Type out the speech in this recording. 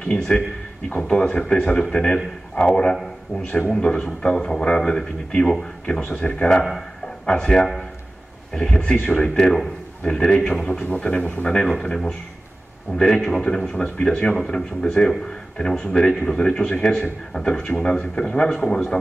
15 y con toda certeza de obtener ahora un segundo resultado favorable definitivo que nos acercará hacia el ejercicio, reitero, del derecho. Nosotros no tenemos un anhelo, tenemos un derecho, no tenemos una aspiración, no tenemos un deseo, tenemos un derecho y los derechos se ejercen ante los tribunales internacionales como lo estamos.